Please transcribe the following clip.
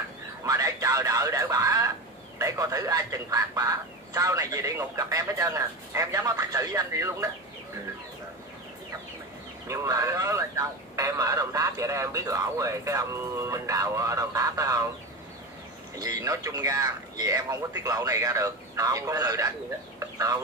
Mà để chờ đợi để bả, để coi thử ai trừng phạt bả. Sau này về địa ngục gặp em hết trơn à. Em dám nói thật sự với anh đi luôn đó. Ừ. Nhưng mà là sao? Em ở Đồng Tháp vậy đó, em biết rõ về cái ông Minh Đào ở Đồng Tháp đó không? Vì nói chung ra, vì em không có tiết lộ này ra được. Không, vì có người đã gì đó. Không.